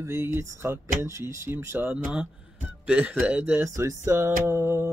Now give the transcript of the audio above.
ויצחק בן 60 שנה בלדת אותו.